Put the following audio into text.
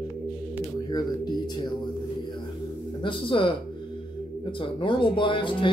You'll hear the detail in the, and this is it's a normal bias tape.